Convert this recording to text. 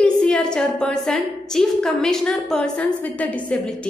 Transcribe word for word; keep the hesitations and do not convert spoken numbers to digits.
C R chairperson Chief Commissioner Persons with Disability.